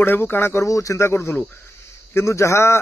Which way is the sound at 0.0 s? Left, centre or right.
Left.